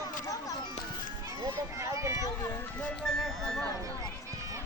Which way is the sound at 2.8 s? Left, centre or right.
Centre.